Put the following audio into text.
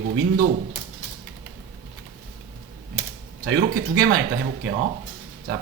Window. 네. 자, 이렇게 두 개만 일단 해볼게요. 자,